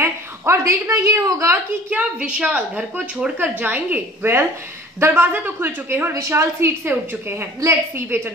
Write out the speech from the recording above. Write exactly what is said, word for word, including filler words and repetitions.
और देखना ये होगा कि क्या विशाल घर को छोड़कर जाएंगे। वेल, दरवाजे तो खुल चुके हैं और विशाल सीट से उठ चुके हैं। Let's see, wait.